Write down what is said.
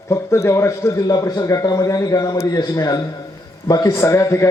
फक्त देवराष्ट्र जिल्हा परिषद गटामध्ये आणि गणामध्ये यश मिळालं, बाकी सगळ्या ठिकाणी.